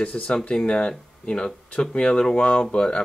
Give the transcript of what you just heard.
This is something that, you know, took me a little while, but I